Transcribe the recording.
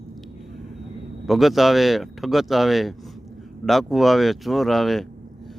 ભગત આવે, ઠગત આવે, ડાકુ આવે, ચોર આવે.